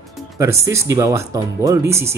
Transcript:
Persis di bawah tombol di sisi